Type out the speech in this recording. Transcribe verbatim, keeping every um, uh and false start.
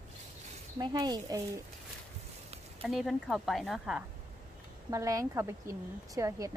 ไม่ให้ไออันนี้เพิ่นเข้าไปเนาะค่ะ แมลงเข้าไปกินเชื้อเห็ด